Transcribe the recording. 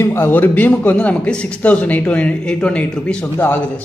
ஒரு பீமுக்கு வந்து நமக்கு 6,818 ருபீஸ் வந்து ஆகுது.